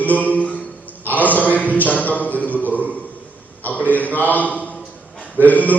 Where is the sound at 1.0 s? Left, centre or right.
Left.